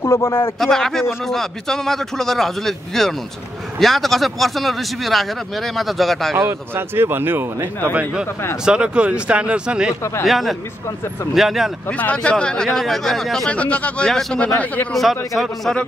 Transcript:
बनाएर तपाईँ आफै भन्नुहोस् न, बिचमा मात्र ठुलो गरेर हजुरले के गर्नुहुन्छ? यहाँ त कसै पर्सनल रेसिपी राखेर मेरै मात्र जग्गा टाकेर। अब साँच्चै भन्ने हो भने तपाईँको सडकको स्ट्यान्डर्ड छ नि, यहाँ सडक।